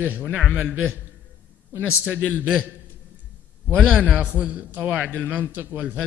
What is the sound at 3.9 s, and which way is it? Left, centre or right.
A man's voice, centre.